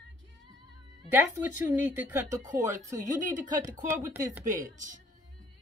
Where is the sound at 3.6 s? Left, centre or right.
Centre.